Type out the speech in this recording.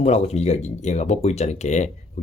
하고 지금 얘가 먹고 있잖아요. 이렇게.